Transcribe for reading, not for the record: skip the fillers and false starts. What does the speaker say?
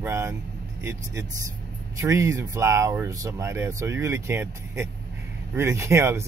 It's trees and flowers or something like that. So you really can't, really can't.